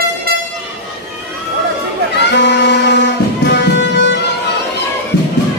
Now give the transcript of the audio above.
(no speech)